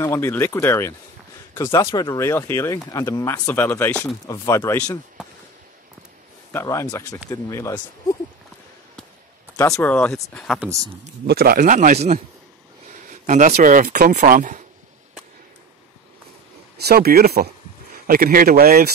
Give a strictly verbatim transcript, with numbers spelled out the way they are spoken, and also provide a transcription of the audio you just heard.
I want to be liquidarian, because that's where the real healing and the massive elevation of vibration. That rhymes, actually, didn't realize. That's where it all hits, happens. Look at that, isn't that nice, isn't it? And that's where I've come from. So beautiful. I can hear the waves.